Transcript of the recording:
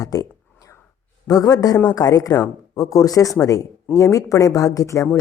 राहते. भगवत धर्मा कार्यक्रम व कोर्सेसमध्ये नियमितपणे भाग घेतल्यामुळे.